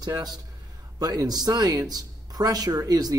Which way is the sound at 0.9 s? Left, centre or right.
Right.